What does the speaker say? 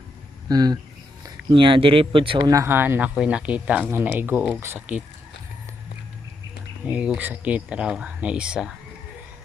Nya diri pod sa unahan ako'y nakita nga naigo og sakit. Naigo og sakit raw na isa.